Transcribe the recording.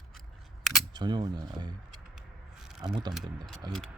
전혀 그냥 아예 아무것도 안 됩니다. 아예.